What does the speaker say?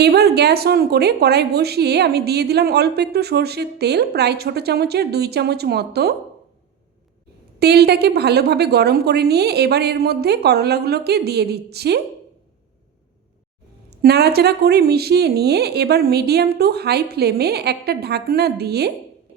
এবার gas on করে কড়াই বসিয়ে আমি দিয়ে দিলাম অল্প একটু সর্ষের তেল, প্রায় ছোটো চামচের 2 চামচ মতো। তেলটাকে ভালোভাবে গরম করে নিয়ে এবার এর মধ্যে করলাগুলোকে দিয়ে দিচ্ছি। নাড়াচাড়া করে মিশিয়ে নিয়ে এবার medium to high ফ্লেমে একটা ঢাকনা দিয়ে।